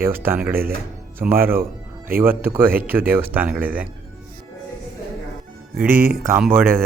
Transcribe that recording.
ದೇವಸ್ಥಾನಗಳಿದೆ. ಸುಮಾರು 50ಕ್ಕೂ ಹೆಚ್ಚು ದೇವಸ್ಥಾನಗಳಿದೆ. ಇಡೀ ಕಾಂಬೋಡಿಯಾದ.